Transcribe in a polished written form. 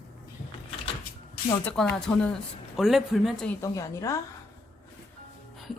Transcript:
근데 어쨌거나 저는 원래 불면증이 있던 게 아니라.